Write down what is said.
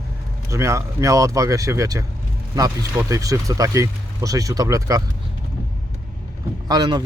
Że miała odwagę się, wiecie, napić po tej wszywce takiej, po 6 tabletkach. Ale no.